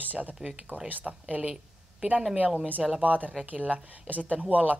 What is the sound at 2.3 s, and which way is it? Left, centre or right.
Speech, right.